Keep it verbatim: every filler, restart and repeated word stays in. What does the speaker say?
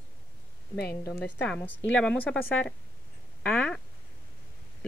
Ven dónde estamos. Y la vamos a pasar a